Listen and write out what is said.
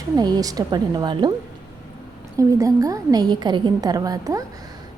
నెయ్యి ఇష్టపడిన వాళ్ళు. ఈ విధంగా నెయ్యి కరిగిన తర్వాత.